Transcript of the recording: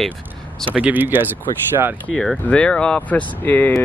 So if I give you guys a quick shot here, their office is